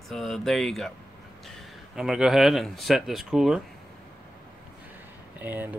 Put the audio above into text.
So there you go. I'm going to go ahead and set this cooler, and